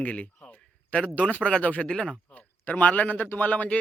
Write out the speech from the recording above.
गेली. हो. तर दोनच प्रकारचं औषध दिलं ना? हो. तर मारल्यानंतर तुम्हाला म्हणजे.